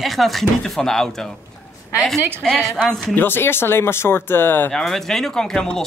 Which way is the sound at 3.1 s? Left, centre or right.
Left.